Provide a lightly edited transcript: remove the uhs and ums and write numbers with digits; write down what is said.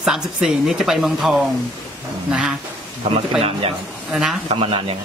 34 นี้จะไปเมืองทอง นะฮะ ทำมานานยัง นะ ทำมานานยัง